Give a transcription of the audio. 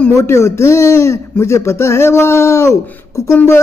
मोटे होते हैं, मुझे पता है। वाह, कुकुम्बर।